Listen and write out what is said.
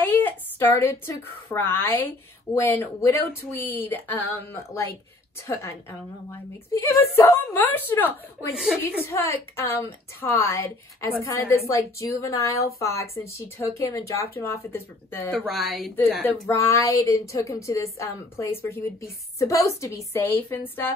I started to cry when Widow Tweed, like, took, I don't know why it makes me, it was so emotional when she took Todd as kind of this like juvenile fox, and she took him and dropped him off at this the ride, and took him to this place where he would be supposed to be safe and stuff.